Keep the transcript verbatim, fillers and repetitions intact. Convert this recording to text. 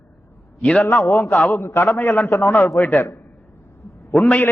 இதெல்லாம் அவங்க கடமைகள்னு சொன்னோன்னு அவர் போயிட்டார். உண்மையிலே.